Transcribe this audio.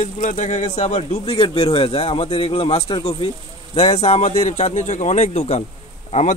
এগুলো দেখা গেছে আবার ডুপ্লিকেট বের হয়ে যায়। আমাদের এগুলো মাস্টার কপি। দেখা গেছে আমাদের চাঁদনি চকে অনেক দোকান, আমাদের।